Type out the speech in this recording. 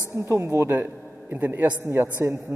Christentum wurde in den ersten Jahrzehnten.